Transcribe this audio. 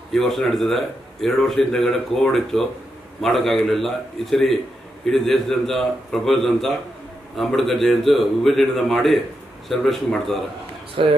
ಈ ವರ್ಷ ನಡೀತದೆ. 2 ವರ್ಷ ಹಿಂದೆಗಡೆ ಕೋವಿಡ್ ಇತ್ತು, ಮಾಡೋಕ್ಕಾಗಲಿಲ್ಲ. ಈ ಸರಿ ಇಡೀ ದೇಶದಂತ ಪ್ರಪಂಚದಂತ ಅಂಬೇಡ್ಕರ್ ಜಯಂತಿ ವಿಭಜನೆಯಿಂದ ಮಾಡಿ ಸೆಲೆಬ್ರೇಷನ್ ಮಾಡ್ತಾರೆ.